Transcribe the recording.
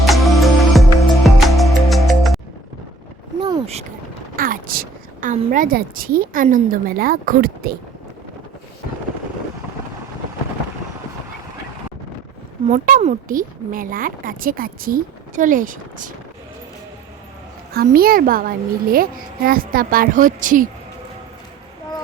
নমস্কার, আজ আমরা যাচ্ছি আনন্দমেলা ঘুরতে। মোটামুটি মেলার কাছাকাছি চলে এসেছি। আমি আর বাবা মিলে রাস্তা পার হচ্ছি।